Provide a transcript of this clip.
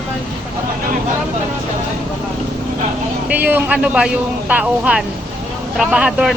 Hindi yung ano ba, yung tauhan. Trabahador.